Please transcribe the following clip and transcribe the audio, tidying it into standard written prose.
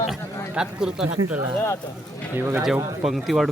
तात्पुरता लागतला. हे बघा, जेव्हा पंक्ती वाढू.